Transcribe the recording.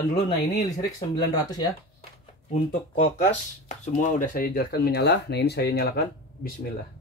Dulu. Nah, ini listrik 900 ya. Untuk kulkas semua udah saya jelaskan menyala. Nah, ini saya nyalakan. Bismillah.